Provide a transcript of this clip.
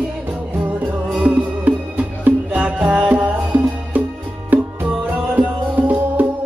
のものだから心の。